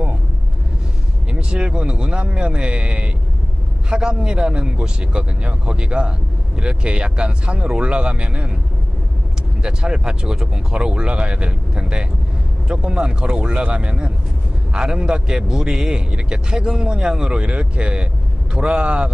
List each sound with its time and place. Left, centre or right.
1.3 s speech: centre
9.6 s speech: centre